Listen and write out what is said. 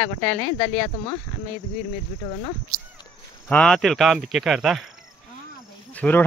Hotel है दलिया तो मैं गिर मेर बिठो न। हाँ तिल काम भी के करता। सुरो।